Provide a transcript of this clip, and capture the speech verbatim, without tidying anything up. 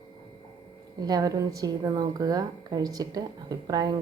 എല്ലാവരും ഒന്ന് ചെയ്ത് നോക്കുക, കഴിച്ചിട്ട് അഭിപ്രായം.